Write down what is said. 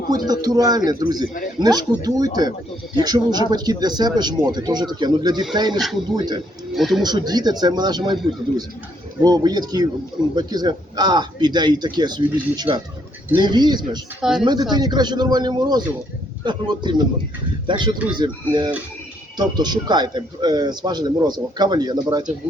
Купуйте натуральне, друзі. Не шкодуйте. Якщо ви вже батьки для себе жмоти, то вже таке. Ну для дітей не шкодуйте. Бо тому що діти — це наше майбутнє, друзі. Бо є такі батьки, скажуть: "А, піде і таке собі візьму чвертку". Не візьмеш. Візьми дитині краще нормальне морозиво. От іменно. Так що, друзі, тобто шукайте смажене морозиво Кавалє, набирайте в